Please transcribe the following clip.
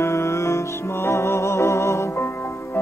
Small.